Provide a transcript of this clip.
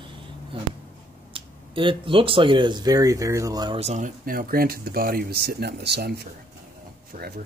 It looks like it has very, very little hours on it. Now, granted, the body was sitting out in the sun for, I don't know, forever.